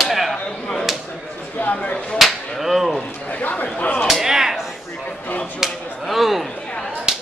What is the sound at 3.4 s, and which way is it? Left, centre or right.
Chatter, left.